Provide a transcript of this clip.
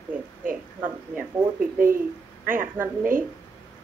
នេះខ្និតសញ្ញាមូល 2D ហើយអាខ្និតនេះ។